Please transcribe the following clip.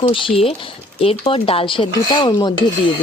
কষিয়ে এরপর ডাল সেদ্ধটা ওর মধ্যে দিয়ে দেব।